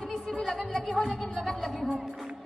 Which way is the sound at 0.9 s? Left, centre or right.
Centre.